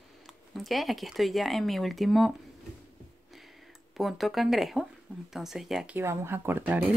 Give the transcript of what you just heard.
Ok, aquí estoy ya en mi último punto cangrejo. Entonces ya aquí vamos a cortar el